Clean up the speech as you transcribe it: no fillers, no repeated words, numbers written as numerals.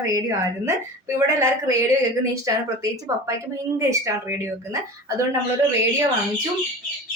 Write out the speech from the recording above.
Radio ആയിരുന്നു. അപ്പോൾ ഇവിടെ എല്ലാവർക്കും റേഡിയോ കേൾക്കുന്ന ഇഷ്ടമാണ്. പ്രത്യേകിച്ച് പപ്പായ്ക്ക് ഭയങ്കര ഇഷ്ടമാണ് റേഡിയോ കേൾക്കുന്നത്. അതുകൊണ്ട് നമ്മളൊരു റേഡിയോ വാങ്ങിച്ചു.